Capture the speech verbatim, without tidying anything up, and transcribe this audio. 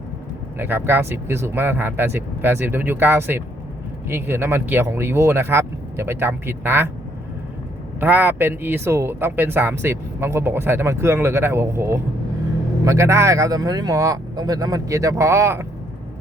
นะครับ เก้าสิบ คือสูตรมาตรฐาน แปดสิบ แปดสิบ ดับเบิลยู เก้าสิบ นี่คือน้ำมันเกียร์ของ Revo นะครับอย่าไปจำผิดนะ ถ้าเป็น อีซูต้องเป็น สามสิบ บางคนบอกว่าใส่น้ำมันเครื่องเลยก็ได้ โอ้โห มันก็ได้ครับ แต่มันไม่เหมาะ ต้องเป็นน้ำมันเกียร์เฉพาะ